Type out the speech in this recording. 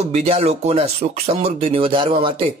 બીજા લોકોના સુખ સમૃદ્ધિને વધારવા માટે.